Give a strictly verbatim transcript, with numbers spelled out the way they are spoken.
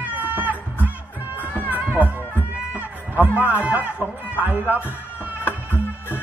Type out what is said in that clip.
โอ้โห พม่าชักสงสัยครับ